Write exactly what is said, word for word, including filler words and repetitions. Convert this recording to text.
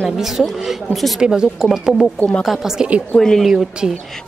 Na biso mosusu mpe bazokoma mpo bokomaka parce que ekweleli yo te.